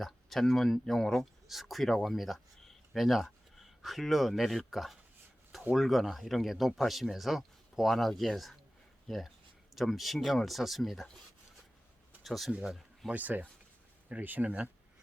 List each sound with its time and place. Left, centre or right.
0.0 s speech: centre
12.2 s speech: centre
13.1 s speech: right